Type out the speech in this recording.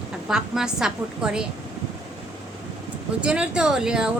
আর বাপ মা সাপোর্ট করে, ওর জন্যই তো।